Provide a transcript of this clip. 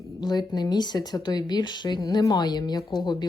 ледь не місяць, а то й більше, немає м'якого.